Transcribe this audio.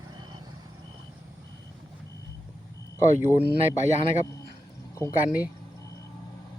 ก็อยู่ในป่ายางนะครับ โครงการนี้